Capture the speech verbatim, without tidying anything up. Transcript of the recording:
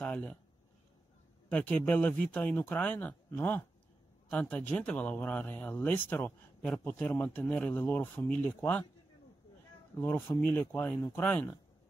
Italia? Perché è bella vita in Ucraina? No. Tanta gente va a lavorare all'estero per poter mantenere le loro famiglie qua, le loro famiglie qua in Ucraina.